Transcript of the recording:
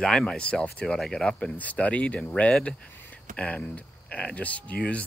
Myself to it. I got up and studied and read and just used